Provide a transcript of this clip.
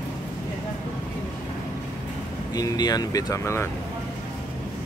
Indian bitter melon.